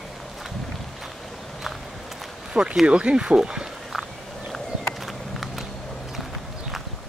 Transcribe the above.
Fuck are you looking for?